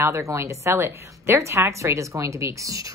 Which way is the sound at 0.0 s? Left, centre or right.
Right.